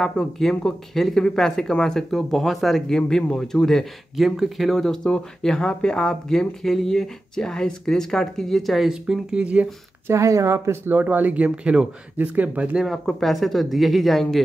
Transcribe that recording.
आप लोग गेम को खेल के भी पैसे कमा सकते हो, बहुत सारे गेम भी मौजूद है, गेम को खेलो दोस्तों। यहाँ पे आप गेम खेलिए, चाहे स्क्रैच कार्ड कीजिए, चाहे स्पिन कीजिए, चाहे यहाँ पे स्लॉट वाली गेम खेलो, जिसके बदले में आपको पैसे तो दिए ही जाएंगे।